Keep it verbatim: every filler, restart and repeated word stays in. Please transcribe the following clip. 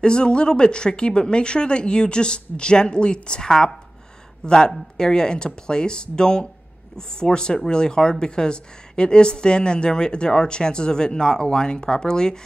This is a little bit tricky, but make sure that you just gently tap that area into place. Don't force it really hard because it is thin and there, there are chances of it not aligning properly.